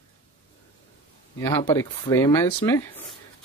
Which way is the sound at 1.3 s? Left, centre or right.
Centre.